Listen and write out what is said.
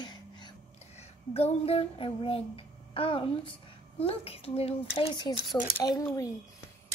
Golden and red arms. Look, his little face is so angry.